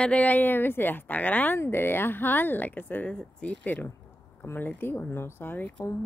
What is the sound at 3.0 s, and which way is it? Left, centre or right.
A woman's voice, left.